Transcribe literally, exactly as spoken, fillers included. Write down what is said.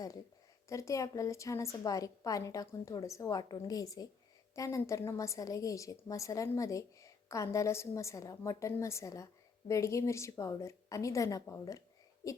चालेल. तर ते आपल्याला छान असं बारीक पाणी टाकून थोडंसं वाटून घ्यायचे. त्यानंतरनं मसाले घ्यायचे. मसाल्यांमध्ये कांदा लसूण मसाला, मटण मसाला, बेडगी मिरची पावडर आणि धना पावडर.